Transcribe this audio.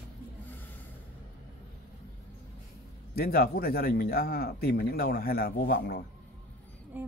Đến giờ phút này gia đình mình đã tìm ở những đâu là hay là vô vọng rồi? Em.